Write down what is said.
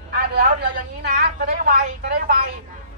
อ่ะเดี๋ยวอย่างนี้นะ จะได้ไวจะได้ไว